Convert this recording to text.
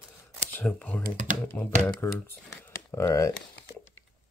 So boring. My back hurts. Alright.